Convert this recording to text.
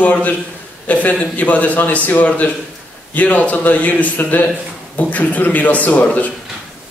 Vardır, efendim ibadethanesi vardır, yer altında, yer üstünde bu kültür mirası vardır.